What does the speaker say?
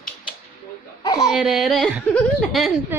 Tereren.